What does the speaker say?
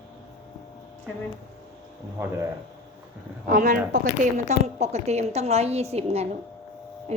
ใช่ไหม มันห่อจะได้อะ อ๋อ มันปกติมันต้อง 120 ไงลูก